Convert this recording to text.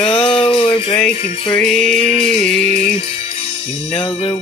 Oh, we're breaking free. You know the